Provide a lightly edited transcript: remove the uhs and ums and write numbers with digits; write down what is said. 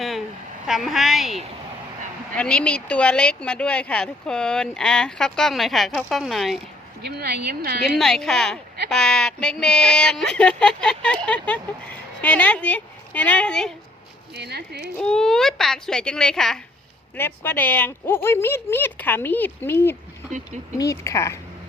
ทำให้ วันนี้มีตัวเล็กมาด้วยค่ะ ทุกคนอ่ะเข้ากล้องหน่อยค่ะ เข้ากล้องหน่อย ยิ้มหน่อยยิ้มหน่อย ยิ้มหน่อยค่ะ ปากแดงๆ ไงหน้าสิไงหน้าสิ เงยนะสิ อุ้ยปากสวยจังเลยค่ะ เล็บก็แดงอุ้ยมีดมีดค่ะ มีดมีด มีดค่ะ